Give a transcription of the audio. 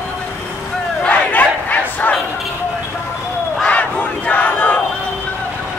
Direct action. আগুন জ্বালো।